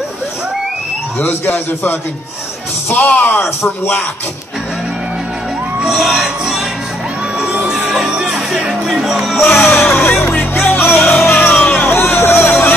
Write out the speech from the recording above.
Those guys are fucking far from whack. What? Here we go!